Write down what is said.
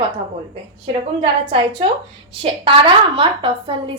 কথা বলবে, সেরকম যারা চাইছো তারা আমার টপ ফ্যান।